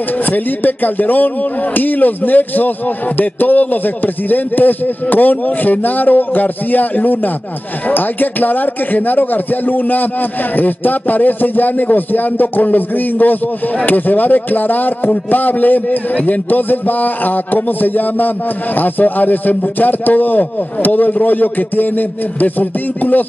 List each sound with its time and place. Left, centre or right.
0.3 s a man's voice: left